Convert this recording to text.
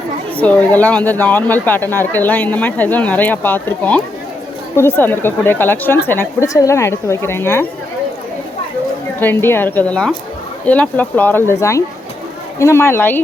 So இதெல்லாம் வந்து normal பேட்டர்னாக இருக்குது. இதெல்லாம் இந்த மாதிரி சைஸில் நிறையா பார்த்துருக்கோம். புதுசாக வந்திருக்கக்கூடிய கலெக்ஷன்ஸ் எனக்கு பிடிச்சதெல்லாம் நான் எடுத்து வைக்கிறேங்க. ட்ரெண்டியாக இருக்குது இதெல்லாம். இதெல்லாம் ஃபுல்லாக ஃப்ளாரல் டிசைன். இந்த மாதிரி லைட்.